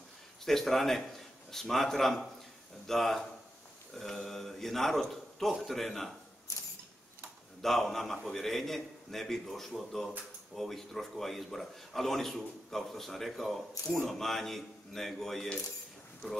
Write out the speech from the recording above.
S te strane smatram da je narod tog trena dao nama povjerenje, ne bi došlo do ovih troškova izbora. Ali oni su, kao što sam rekao, puno manji nego je kroz